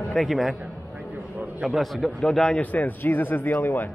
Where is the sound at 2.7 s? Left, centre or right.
Left.